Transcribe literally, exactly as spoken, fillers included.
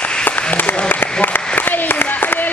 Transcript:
Allez, Yuma, allez.